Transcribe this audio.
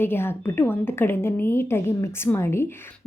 ಹಾಕಿಬಿಟ್ಟು ಒಂದು ಕಡೆಯಿಂದ ನೀಟಾಗಿ ಮಿಕ್ಸ್ ಮಾಡಿ.